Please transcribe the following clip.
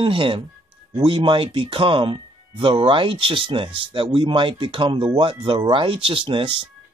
Him we might become the righteousness, that we might become the what? The righteousness.